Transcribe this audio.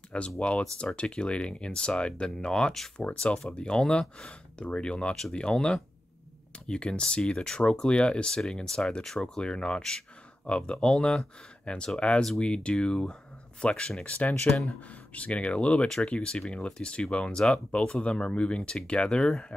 As well, it's articulating inside the notch for itself of the ulna, the radial notch of the ulna. You can see the trochlea is sitting inside the trochlear notch of the ulna. And so as we do flexion extension, which is going to get a little bit tricky, you can see if we can lift these two bones up. Both of them are moving together.